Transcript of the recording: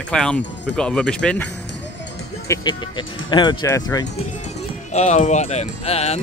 The clown, we've got a rubbish bin. And a chair swing. Oh, right then. And